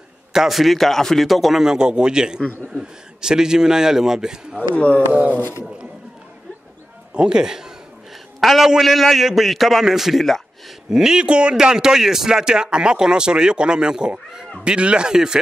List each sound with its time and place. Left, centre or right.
0.3 s a man's voice: centre
4.7 s speech: left
5.1 s a sound: right
7.2 s a man's voice: centre
8.4 s a man's voice: centre